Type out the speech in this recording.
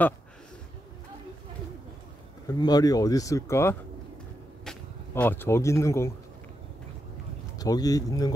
팻말이 어디 있을까? 아, 저기 있는 건, 저기 있는.